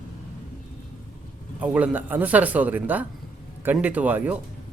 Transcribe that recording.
ಅವುಗಳನ್ನು ಅನುಸರಿಸೋದ್ರಿಂದ ಖಂಡಿತವಾಗಿಯೂ.